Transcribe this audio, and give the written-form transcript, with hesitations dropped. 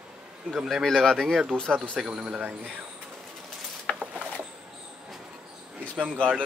गमले में लगा देंगे और दूसरा दूसरे गमले में लगाएंगे। इसमें हम गार्डन।